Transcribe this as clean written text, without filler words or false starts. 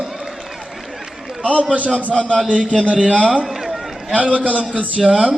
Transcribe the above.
Al paşam sandalyeyi kenarıya. Gel bakalım kızcağım.